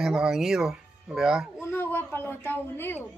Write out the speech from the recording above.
Se nos han ido, ¿verdad? Uno va para los Estados Unidos.